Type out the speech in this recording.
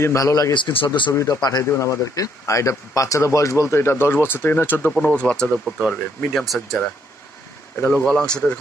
ভালো লাগে স্ক্রিনশট দিয়ে ছবিটা পাঠিয়ে দেবেন আমাদেরকে। আর এটা বাচ্চাদের বয়স বলতে এটা 10 বছর থেকে না 14-15 বছর বাচ্চাদের পড়তে পারবে, মিডিয়াম সাইজ যারা। এটা হলো গলা অংশটা।